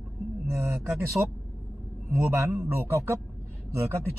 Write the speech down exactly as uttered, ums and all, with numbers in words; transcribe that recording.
Các cái shop mua bán đồ cao cấp, rồi các cái.